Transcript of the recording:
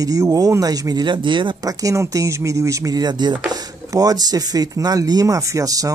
Ou na esmerilhadeira. Para quem não tem esmeril e esmerilhadeira, pode ser feito na lima a fiação.